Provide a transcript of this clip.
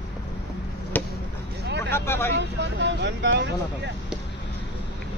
One bounce.